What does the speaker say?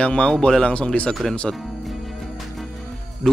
Yang mau boleh langsung di screenshot.